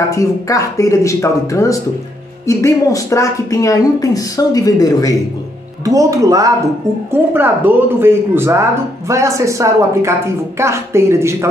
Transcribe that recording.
Carteira Digital de Trânsito e demonstrar que tem a intenção de vender o veículo. Do outro lado, o comprador do veículo usado vai acessar o aplicativo Carteira Digital